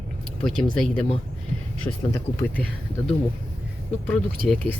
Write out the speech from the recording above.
Потім заїдемо, щось треба купити додому. Ну, продуктів якихось.